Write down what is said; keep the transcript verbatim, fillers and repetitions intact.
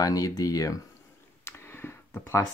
I need the um, the plastic.